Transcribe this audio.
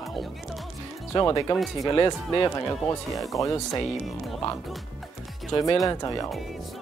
係好唔同。所以我哋今次嘅呢一份嘅歌詞係改咗四五個版本，最尾咧就由。